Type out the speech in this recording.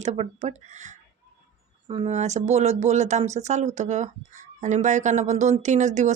पटपट. मग असं बोलत बोलत आमचं चालू होतं गं. आणि बायकांना पण 2-3च दिवस.